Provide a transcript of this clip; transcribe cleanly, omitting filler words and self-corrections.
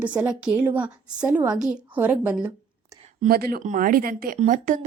ಸಲ ಕೇಳುವ ಸಲುವಾಗಿ ಹೊರಗೆ ಬಂದ್ಲು. ಮೊದಲು ಮಾಡಿದಂತೆ ಮತ್ತೊಂದು.